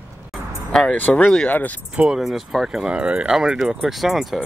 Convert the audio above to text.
All right, so really I just pulled in this parking lot, right? I want to do a quick sound test.